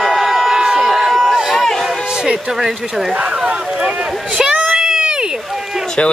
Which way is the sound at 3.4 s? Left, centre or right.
Right.